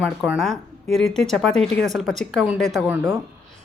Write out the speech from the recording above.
ಮಾಡ್ಕೊಳ್ಳೋಣ. ಈ ರೀತಿ ಚಪಾತಿ ಹಿಟ್ಟಿಗೆ ಸ್ವಲ್ಪ ಚಿಕ್ಕ ಉಂಡೆ ತಗೊಂಡು.